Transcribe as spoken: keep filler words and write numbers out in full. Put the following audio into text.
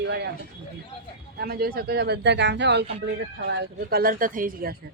દિવાળી આવતા સુધી. તમે જોઈ શકો છો, બધા કામ છે ઓલ કમ્પ્લીટ જ થવા આવ્યું છે. કલર તો થઈ જ ગયા છે.